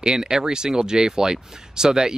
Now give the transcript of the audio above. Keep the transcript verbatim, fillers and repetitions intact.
in every single Jay flight so that